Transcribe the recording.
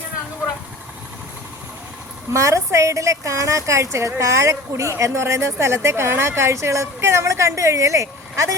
മറു സൈഡിലെ കാണാ കാഴ്ചകൾ, താഴക്കുടി എന്ന് പറയുന്ന സ്ഥലത്തെ കാണാ കാഴ്ചകളൊക്കെ നമ്മൾ കണ്ടു കഴിഞ്ഞല്ലേ. അത്.